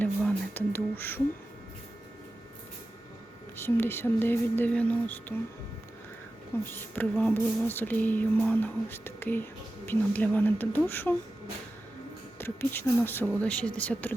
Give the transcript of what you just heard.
Для ванни та душу 79,90. Ось приваблива з олією манго. Ось такий піна для ванни та душу. Тропічна насолода 63.